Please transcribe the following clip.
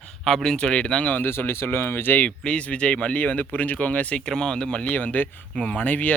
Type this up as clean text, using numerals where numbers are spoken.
அப்படின்னு சொல்லிட்டு தாங்க வந்து சொல்லுவேன். விஜய் ப்ளீஸ் விஜய், மல்லியை வந்து புரிஞ்சுக்கோங்க. சீக்கிரமாக வந்து மல்லியை வந்து உங்கள் மனைவியாக.